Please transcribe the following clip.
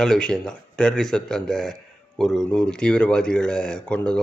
நல்ல விஷயந்தான். டெரரிசத்தை அந்த ஒரு 100 தீவிரவாதிகளை கொன்னதும்.